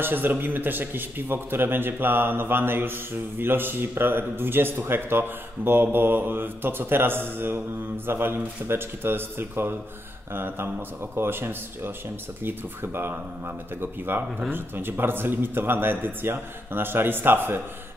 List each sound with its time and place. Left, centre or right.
0.0 s a man's voice: right